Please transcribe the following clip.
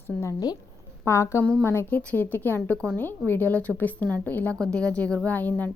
వస్తుందండి. పాకము మనకి చేతికి అంటుకొని వీడియోలో చూపిస్తున్నట్టు ఇలా కొద్దిగా జిగురుగా అయిందంటే.